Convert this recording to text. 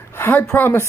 I promise.